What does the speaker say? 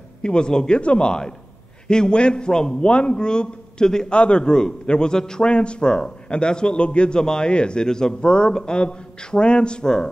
He was logizomai. He went from one group to the other group. There was a transfer, and that's what logizomai is. It is a verb of transfer.